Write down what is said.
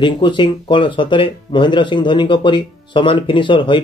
ରିଙ୍କୁ ସିଂ କ'ଣ ସତରେ ମହେନ୍ଦ୍ର ସିଂ ଧୋନିଙ୍କ ପରି ସମାନ ଫିନିସର?